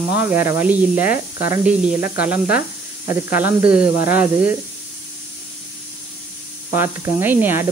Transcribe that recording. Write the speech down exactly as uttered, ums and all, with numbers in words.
வேறு வழி இல்லை. கரண்டிலையெல்லாம் கலந்தால் அது கலந்து வராது, பார்த்துக்கோங்க. இனி அடுப்பு.